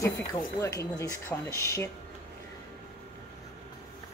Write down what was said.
Difficult working with this kind of shit.